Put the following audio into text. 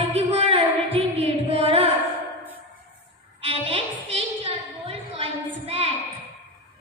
Thank you for everything did for us. Alex, take your gold coins back.